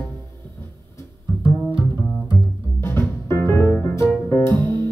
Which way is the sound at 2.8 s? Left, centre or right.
Left.